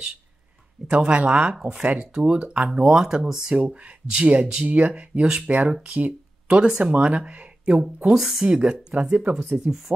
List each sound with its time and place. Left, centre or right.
0.8 s speech: right
1.6 s speech: centre
2.7 s speech: centre
3.6 s speech: right
4.6 s speech: right
8.1 s speech: centre
8.5 s speech: centre